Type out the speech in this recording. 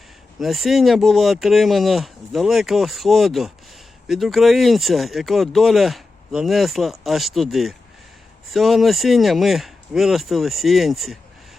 Насіння було отримано з далекого сходу від українця, якого доля занесла аж туди. З цього насіння ми виростили сіянці.